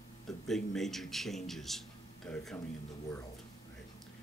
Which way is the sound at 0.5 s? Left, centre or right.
Centre.